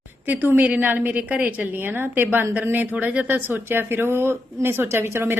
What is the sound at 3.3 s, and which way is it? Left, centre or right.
Speech, right.